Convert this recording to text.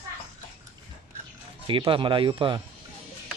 Sige pa, malayo pa.